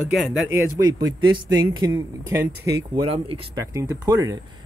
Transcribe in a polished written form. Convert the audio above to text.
Again, that adds weight, but this thing can take what I'm expecting to put in it.